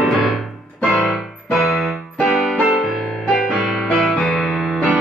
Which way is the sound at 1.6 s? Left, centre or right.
Centre.